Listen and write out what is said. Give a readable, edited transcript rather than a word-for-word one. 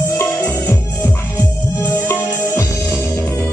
(no speech)